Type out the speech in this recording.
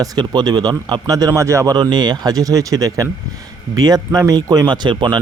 আজকের প্রতিবেদন আপনাদের মাঝে আবারও নিয়ে হাজির হয়েছি। দেখেন, ভিয়েতনামি কই মাছের পোনা।